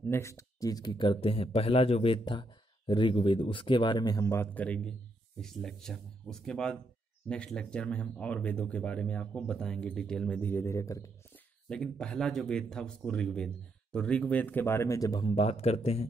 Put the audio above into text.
Next चीज़ की करते हैं। पहला जो वेद था ऋग्वेद, उसके बारे में हम बात करेंगे इस लेक्चर में। उसके बाद नेक्स्ट लेक्चर में हम और वेदों के बारे में आपको बताएंगे डिटेल में धीरे धीरे करके। लेकिन पहला जो वेद था उसको ऋग्वेद। तो ऋग्वेद के बारे में जब हम बात करते हैं।